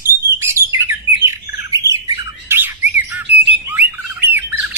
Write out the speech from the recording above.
(no speech)